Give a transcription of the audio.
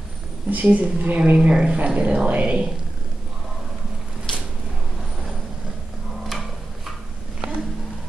And she's a very, very friendly little lady.